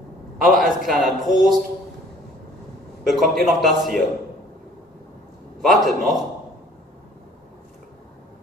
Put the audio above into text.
Aber als kleiner Trost bekommt ihr noch das hier. Wartet noch.